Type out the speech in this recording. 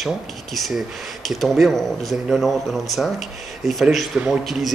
Qui est tombée dans les années 90-95, et il fallait justement utiliser.